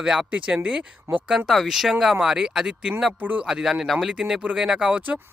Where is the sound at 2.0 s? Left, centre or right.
Centre.